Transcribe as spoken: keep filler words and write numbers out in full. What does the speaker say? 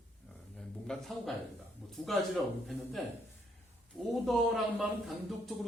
어, 뭔가 타고 가야 된다. 뭐 두 가지를 언급했는데 order라는 말은 단독적으로.